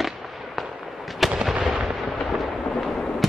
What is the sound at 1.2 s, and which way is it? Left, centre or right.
Artillery fire, centre.